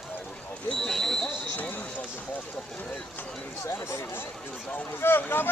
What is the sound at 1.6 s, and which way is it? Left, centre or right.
Run, left.